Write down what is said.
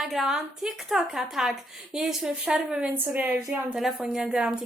Nagrałam TikToka, tak. Mieliśmy przerwę, więc sobie wzięłam telefon i nagrałam.